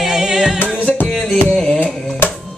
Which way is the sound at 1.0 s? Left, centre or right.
Centre.